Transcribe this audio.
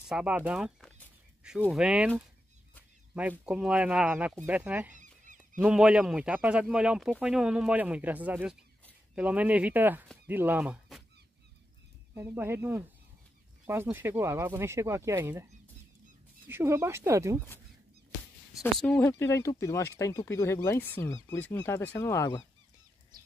Sabadão, chovendo, mas como lá é na coberta, né? Não molha muito. Apesar de molhar um pouco, mas não molha muito, graças a Deus. Pelo menos evita de lama. Mas no barreiro quase não chegou água, a água nem chegou aqui ainda. E choveu bastante, viu? Só se o rego tiver entupido, mas acho que tá entupido o rego lá em cima, por isso que não tá descendo água.